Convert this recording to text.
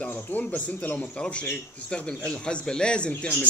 على طول. بس انت لو ما بتعرفش إيه تستخدم الاله الحاسبة لازم تعمل.